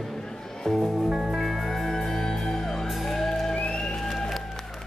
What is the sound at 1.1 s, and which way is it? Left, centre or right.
Music, right.